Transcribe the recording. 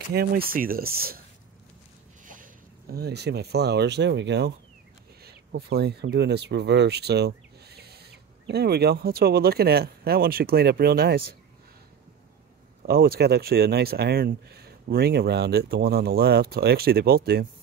Can we see this? You see my flowers. There we go. Hopefully, I'm doing this reversed, so there we go. That's what we're looking at. That one should clean up real nice. Oh, it's got actually a nice iron ring around it, the one on the left. Oh, actually, they both do.